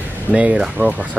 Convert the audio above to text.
Negras, rojas.